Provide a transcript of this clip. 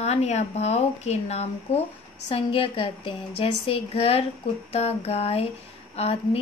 या भाव के नाम को संज्ञा कहते हैं, जैसे घर, कुत्ता, गाय, आदमी।